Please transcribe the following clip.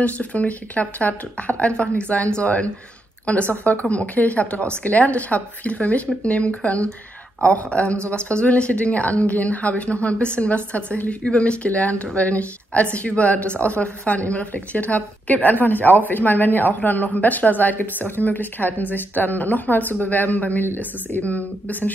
Stiftung nicht geklappt hat, hat einfach nicht sein sollen und ist auch vollkommen okay. Ich habe daraus gelernt, ich habe viel für mich mitnehmen können. Auch so was persönliche Dinge angehen, habe ich noch mal ein bisschen was tatsächlich über mich gelernt, weil nicht, als ich über das Auswahlverfahren eben reflektiert habe. Gebt einfach nicht auf. Ich meine, wenn ihr auch dann noch im Bachelor seid, gibt es ja auch die Möglichkeiten, sich dann nochmal zu bewerben. Bei mir ist es eben ein bisschen